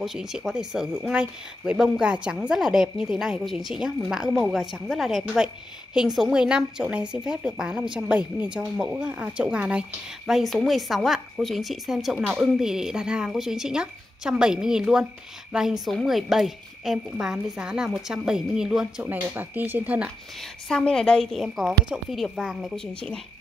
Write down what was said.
Cô chú anh chị có thể sở hữu ngay với bông gà trắng rất là đẹp như thế này cô chú anh chị nhé. Một mã màu gà trắng rất là đẹp như vậy. Hình số 15, chậu này xin phép được bán là 170.000 cho mẫu chậu gà này. Và hình số 16 ạ, cô chú anh chị xem chậu nào ưng thì đặt hàng cô chú anh chị nhé. 170.000 luôn. Và hình số 17 em cũng bán với giá là 170.000 luôn. Chậu này có cả ki trên thân ạ. Sang bên này đây thì em có cái chậu phi điệp vàng này cô chú anh chị này.